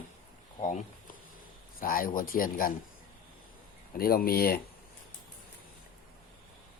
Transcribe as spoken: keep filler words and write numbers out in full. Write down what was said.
ของ สายหัวเทียนกัน วันนี้เรามี